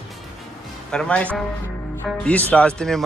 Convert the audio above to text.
फरमाइश। इस रास्ते में।